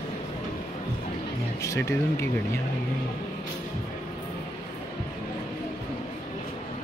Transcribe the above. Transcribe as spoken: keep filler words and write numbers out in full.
Citizen की घड़ियाँ आ गई।